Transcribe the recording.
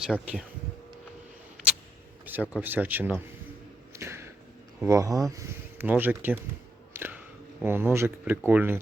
Всяка всячина. Вага, ножики. О, ножик прикольний.